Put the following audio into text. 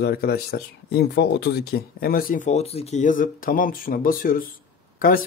Arkadaşlar. Info 32. MS Info 32 yazıp tamam tuşuna basıyoruz. Karşı